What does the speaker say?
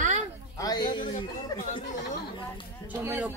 Ay. Yo me lo